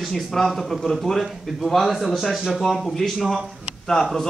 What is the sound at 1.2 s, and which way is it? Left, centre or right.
A man's voice, centre.